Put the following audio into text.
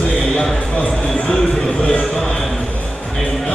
Seeing a young Foster Zoo for the first time. And